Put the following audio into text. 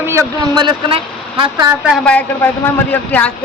मी एकटी मग मलाच का नाही हसता हसता ह्या बायाकडे पाहिजे, मग मध्ये एकटी हसते.